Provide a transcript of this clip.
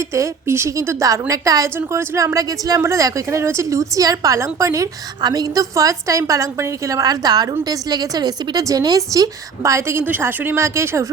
পিসি কিন্তু দারুণ একটা আয়োজন করেছিল, আমরা গেছিলাম বলে। দেখো এখানে রয়েছে লুচি আর পালং পনির। আমি কিন্তু ফার্স্ট টাইম পালং পনির খেলাম আর দারুণ টেস্ট লেগেছে। রেসিপিটা জেনে এসেছি বাড়িতে, কিন্তু শাশুড়ি মাকে শ্বশুর।